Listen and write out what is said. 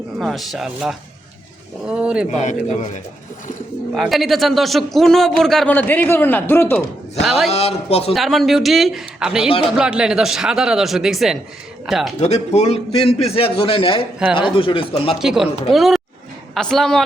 মাশাআল্লাহ, ওরে বাপ রে বাপ। নিতে চান দর্শক, কোনো প্রকার মানে দেরি করবেন না, দ্রুত। হ্যাঁ ভাই, যার পছন্দ। জার্মান বিউটি আপনি ইনপুট ব্লাড লাইনে তো সাদারা দর্শক দেখছেন। আচ্ছা। যদি ফুল তিন পিস একজনে নেয়, আরো 200 ডিসকাউন্ট, মাত্র কি কোন 1500 টাকা। 15। আসসালামু।